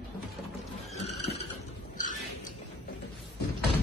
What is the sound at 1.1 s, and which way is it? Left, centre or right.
Vehicle, centre.